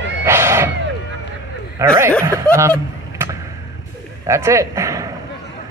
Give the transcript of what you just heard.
All right. That's it.